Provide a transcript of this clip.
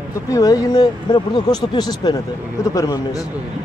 Το οποίο έγινε με ένα πολιτικό κόστος το οποίο εσείς παίρνετε. Δεν το παίρνουμε εμείς.